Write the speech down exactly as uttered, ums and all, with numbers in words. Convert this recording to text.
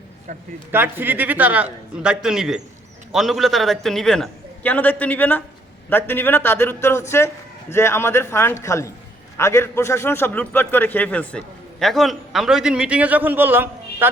Card free দিবি, তারা দায়িত্ব নিবে, অন্যগুলো তারা দায়িত্ব নিবে না। কেন দায়িত্ব নিবে না? দায়িত্ব নিবে না, তাদের উত্তর হচ্ছে যে আমাদের ফান্ড খালি, আগের প্রশাসন সব লুটপাট করে খেয়ে ফেলছে। এখন আমরা ওই দিন মিটিংয়ে যখন বললাম।